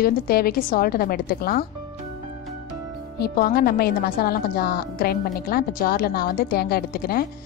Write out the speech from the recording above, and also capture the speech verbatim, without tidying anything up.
இது வந்து தேவைக்கு சால்ட்டு நம்ம எடுத்துக்கலாம். இப்போ வாங்க நம்ம இந்த மசாலாலாம் கொஞ்சம் கிரைண்ட் பண்ணிக்கலாம். இப்போ ஜாரில் நான் வந்து தேங்காய் எடுத்துக்கிறேன்.